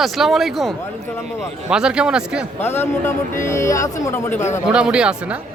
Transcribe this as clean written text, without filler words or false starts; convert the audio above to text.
আসসালামু আলাইকুম। বাজার কেমন আজকে? বাজার মোটামুটি আছে, মোটামুটি বাজার মোটামুটি আছে না?